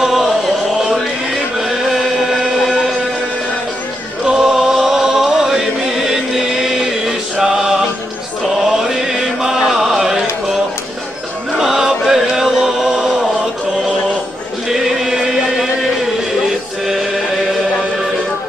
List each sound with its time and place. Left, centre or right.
1.6 s chant: centre
2.6 s a sound: centre
4.3 s chant: centre
11.5 s chant: centre
14.7 s chant: centre